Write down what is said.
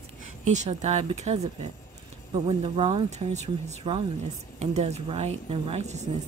He shall die because of it. But when the wrong turns from his wrongness and does right and righteousness,